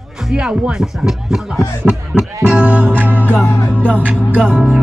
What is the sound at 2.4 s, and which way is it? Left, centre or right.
Music, right.